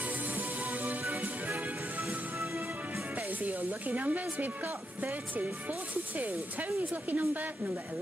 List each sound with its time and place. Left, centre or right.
0.0 s music: right
2.0 s music: right
3.2 s speech: right